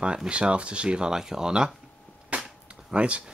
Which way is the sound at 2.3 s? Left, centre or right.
Right.